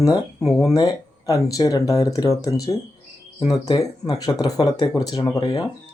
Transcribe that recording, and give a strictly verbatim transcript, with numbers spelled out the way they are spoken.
ഇന്ന് മൂന്ന് അഞ്ച് രണ്ടായിരത്തി ഇരുപത്തഞ്ച് ഇന്നത്തെ നക്ഷത്രഫലത്തെക്കുറിച്ചിട്ടാണ് പറയുക.